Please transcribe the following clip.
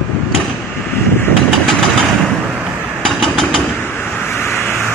(no speech)